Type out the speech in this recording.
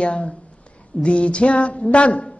啊，而且咱。